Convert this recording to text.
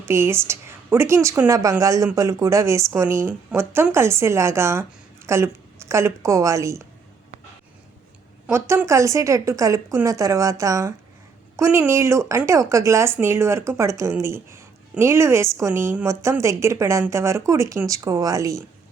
Paste, ఉడికించుకున్న బంగాళదుంపలు కూడా వేసుకొని మొత్తం కలిసేలాగా కలుపుకోవాలి. మొత్తం కలిసేటట్టు కలుపుకున్న తర్వాత కొన్ని నీళ్లు, అంటే ఒక గ్లాస్ నీళ్లు వరకు పడుతుంది. నీళ్లు వేసుకొని మొత్తం దగ్గర పడేంత వరకు ఉడికించుకోవాలి.